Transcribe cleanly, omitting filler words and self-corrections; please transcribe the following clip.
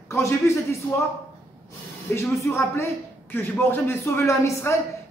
Quand j'ai vu cette histoire, et je me suis rappelé que j'ai sauvé le Ham Israël.